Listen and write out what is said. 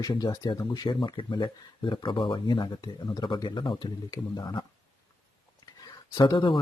ಜಾಸ್ತಿ ಆದಂಗೂ share market ಮೇಲೆ ಇದರ ಪ್ರಭಾವ ಏನಾಗುತ್ತೆ ಅನ್ನೋದರ ಬಗ್ಗೆ ಎಲ್ಲ ನಾವು ತಿಳಿಲಿಕ್ಕೆ ಮುಂದಾಗೋಣ. ಸತತವಾಗಿ.